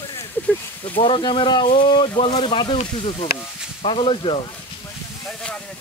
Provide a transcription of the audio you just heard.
বড় ক্যামেরা ও বোয়ালমারি বাদে উঠতেছে ছবি, পাগল হয়েছে।